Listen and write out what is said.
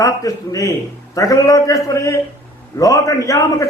ప్రాప్తిస్తుంది. సకల లోకేశ్వరి లోక నియామక.